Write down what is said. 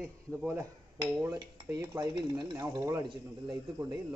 ഇതുപോലെ ഹോള്, ഈ ഫ്ലൈ വീൽമേൽ ഞാൻ ഹോൾ അടിച്ചിട്ടുണ്ട്. ലൈത്ത് കൊണ്ട്.